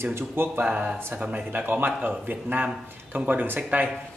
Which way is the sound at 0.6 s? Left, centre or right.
Right.